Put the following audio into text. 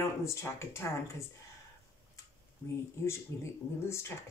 Don't lose track of time, because we usually lose track of